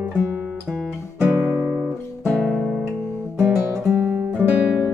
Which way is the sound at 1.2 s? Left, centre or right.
Right.